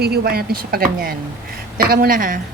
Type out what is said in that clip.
Hihiwain natin siya pa ganyan. Teka muna ha.